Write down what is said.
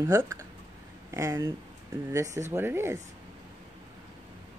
Hook, and this is what it is.